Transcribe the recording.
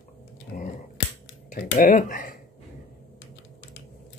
Take that.